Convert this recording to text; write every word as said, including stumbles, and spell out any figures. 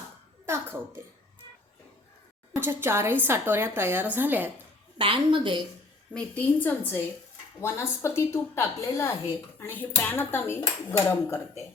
दाखवते. माझ्या चारही साटोऱ्या तयार झाल्या आहेत. पॅनमध्ये मी तीन चमचे वनस्पती तूप टाकलेलं आहे आणि हे पॅन आता मी गरम करते.